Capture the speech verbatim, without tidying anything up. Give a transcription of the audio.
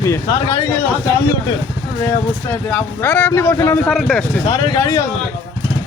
Sir গাড়ি নিয়ে যাচ্ছে, আপনি ওঠেন। আরে আপনি বসেন, আমি স্যারের আসছি। স্যারের গাড়ি আছে।